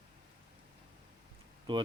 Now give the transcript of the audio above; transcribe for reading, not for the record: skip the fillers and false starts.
ตัว